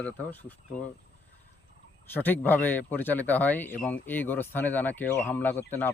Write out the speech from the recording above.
যাতে সুষ্ঠু সঠিকভাবে পরিচালিত হয় এবং এই গোরস্থানে যেন কেউ হামলা করতে না।